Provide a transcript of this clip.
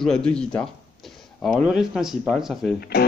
Jouer à deux guitares. Alors le riff principal, ça fait.